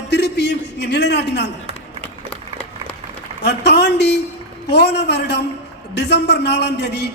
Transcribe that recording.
திருப்பியும் இங்க நிலைநாட்டினாங்க. அதை தாண்டி போன வருடம் டிசம்பர் 4ஆம் தேதி.